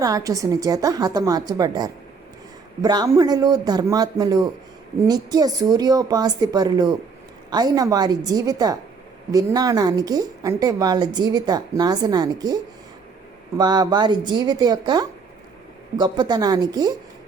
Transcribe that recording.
రాక్షసుని చేత హతమార్చబడ్డారు. బ్రాహ్మణులు, ధర్మాత్ములు, నిత్య సూర్యోపాస్తిపరులు అయిన వారి జీవిత విన్నాణానికి, అంటే వాళ్ళ జీవిత నాశనానికి, వారి జీవిత యొక్క గొప్పతనానికి.